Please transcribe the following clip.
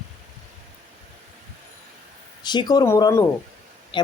শিকড় মোড়ানো।